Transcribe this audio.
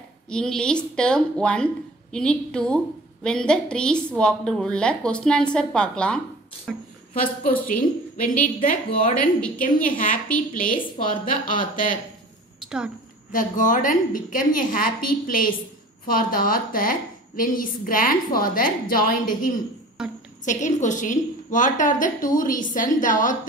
English term 1 unit 2 When the Trees Walked உள்ள question answer பார்க்கலாம். First question, when did the garden become a happy place for the author? Start. The garden became a happy place for the author when his grandfather joined him. Second question, what are the two reasons the author